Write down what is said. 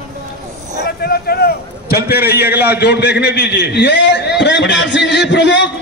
चलते रहिए, अगला जोड़ देखने दीजिए। ये प्रेमपाल सिंह जी प्रमुख।